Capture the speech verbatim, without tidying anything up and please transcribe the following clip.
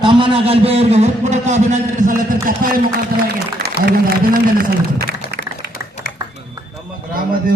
ತಮ್ಮನ ಗಲ್ಬೆ ಅವರಿಗೆ ಹೃತ್ಪೂರ್ವಕ ಅಭಿನಂದನೆ ಸಲ್ಲಿಸ್ತಾರೆ. ಚಪ್ಪಾಳೆ ಮುಖಾಂತರವಾಗಿ ಅವ್ರಿಗೊಂದು ಅಭಿನಂದನೆ ಸಲ್ಲಿಸ್ತಾರೆ. ನಮ್ಮ ಗ್ರಾಮ.